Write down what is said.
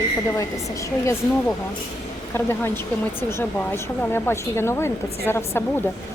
Подивитися, що є з нового. Кардиганчики ми ці вже бачили, але я бачу, є новинки, це зараз все буде.